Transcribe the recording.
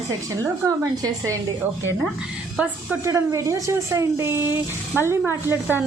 సెక్షన్లో కామెంట్ చేసేయండి, ఓకేనా? పసుపు కొట్టడం వీడియో చూసేయండి, మళ్ళీ మాట్లాడతాను.